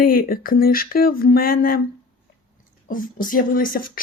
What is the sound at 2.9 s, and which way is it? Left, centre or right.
Speech, left.